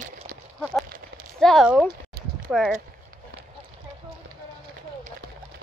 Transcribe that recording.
So, we're